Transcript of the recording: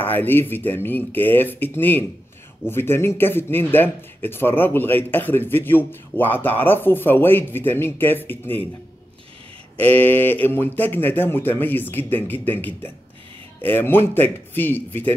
عليه فيتامين كاف 2، وفيتامين كاف 2 ده اتفرجوا لغاية آخر الفيديو وهتعرفوا فوائد فيتامين كاف 2. منتجنا ده متميز جدا جدا جدا. منتج فيه فيتامين.